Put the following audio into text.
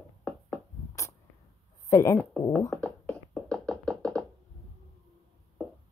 Fill in all.